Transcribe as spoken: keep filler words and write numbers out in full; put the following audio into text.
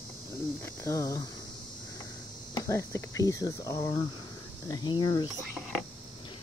The plastic pieces are the hangers.